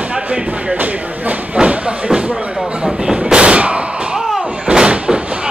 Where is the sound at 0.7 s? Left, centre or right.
Right.